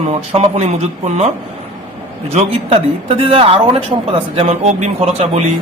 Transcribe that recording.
Note, সমাপনী মজুত পণ্য যোগ ইত্যাদি ইত্যাদি। আরো অনেক সম্পদ আছে, যেমন অগ্রিম খরচাবলী,